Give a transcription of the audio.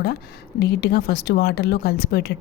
కూడా నీట్గా ఫస్ట్ వాటర్లో కలిసిపోయేటట్టు.